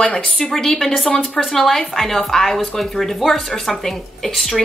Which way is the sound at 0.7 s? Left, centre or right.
Centre.